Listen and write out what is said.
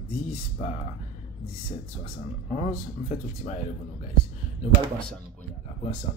10 pa 17 71. M fè tout ti bagay yo pou nou, guys. Nou pral pran san nou kounye a la. Pran san.